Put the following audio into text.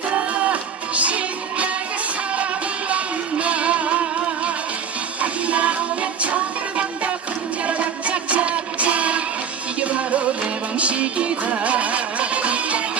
신나게 살아볼란다. 안 나오면 저기로 간다. 건져라 짝짝짝짝. 이게 바로 내 방식이다.